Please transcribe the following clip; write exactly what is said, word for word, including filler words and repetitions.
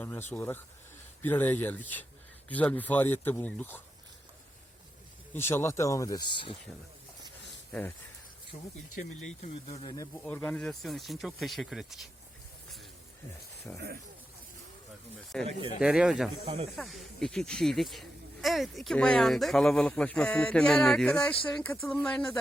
Camiası olarak bir araya geldik. Güzel bir faaliyette bulunduk. İnşallah devam ederiz. İnşallah. Evet. Çubuk İlçe Milli Eğitim Müdürlüğü'ne bu organizasyon için çok teşekkür ettik. Evet, sağ olun. Evet, Derya Hocam. İki kişiydik. Evet, iki Ee, bayandık. Ee, diğer Kalabalıklaşmasını temenni ediyoruz. arkadaşların katılımlarını da